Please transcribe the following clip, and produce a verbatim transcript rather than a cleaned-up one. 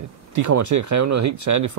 De kommer til at kræve noget helt særligt.